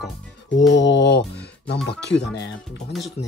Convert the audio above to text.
おー、ナンバー9だね。ごめんね、ちょっとね。